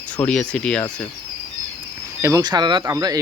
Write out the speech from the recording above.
ছড়িয়ে ছিটিয়ে আছে এবং সারা রাত আমরা এই।